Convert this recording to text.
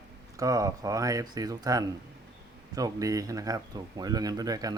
ก็ขอให้ FC ทุกท่าน โชคดีนะครับ ถูกหวยรวยเงินไปด้วยกัน